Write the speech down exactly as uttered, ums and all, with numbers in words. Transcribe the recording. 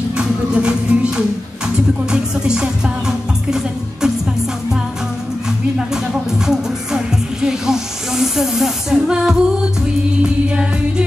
Tu peux te réfugier. Tu peux compter que sur tes chers parents, parce que les amis, eux, disparaissent un par un. Oui, il m'arrive d'avoir le front au sol, parce que Dieu est grand et on est seul, on meurt seul. Sur ma route, oui, il y a eu du